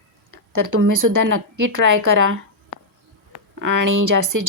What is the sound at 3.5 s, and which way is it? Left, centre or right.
Speech, right.